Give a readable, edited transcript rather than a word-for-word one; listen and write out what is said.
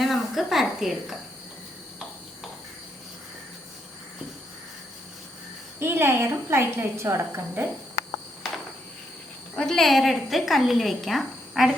നമുക്ക് പരത്തിയെടുക്കാം. ഈ ലെയറും പ്ലേറ്റിൽ വെച്ച് കൊടുക്കുന്നുണ്ട്. ഒരു ലെയർ എടുത്ത് കല്ലിൽ വെക്കാം. അടുത്ത